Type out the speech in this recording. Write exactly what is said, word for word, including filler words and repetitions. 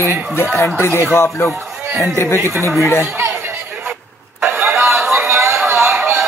Entry देखो आप लोग, एंट्री पे कितनी भीड़ है।